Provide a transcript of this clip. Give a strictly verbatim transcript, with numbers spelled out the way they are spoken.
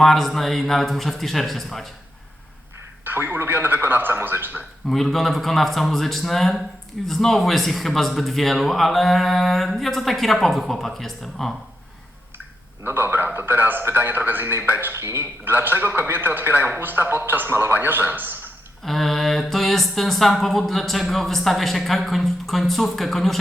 Marznę i nawet muszę w t-shircie spać. Twój ulubiony wykonawca muzyczny. Mój ulubiony wykonawca muzyczny, znowu jest ich chyba zbyt wielu, ale ja to taki rapowy chłopak jestem. O. No dobra, to teraz pytanie trochę z innej beczki. Dlaczego kobiety otwierają usta podczas malowania rzęs? E, to jest ten sam powód, dlaczego wystawia się koń, końcówkę koniuszek.